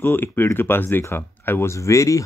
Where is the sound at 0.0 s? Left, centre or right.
Left.